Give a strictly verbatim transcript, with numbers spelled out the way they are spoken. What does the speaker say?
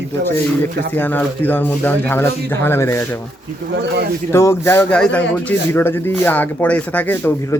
হচ্ছে ইলেকট্রিশিয়ান আর প্রীতমের মধ্যে এখন ঝামেলা ঝামেলা বেড়ে গেছে এখন। তো যাই হোক গাইস, আমি বলছি ভিডিওটা যদি আগে পরে এসে থাকে তো ভিডিও।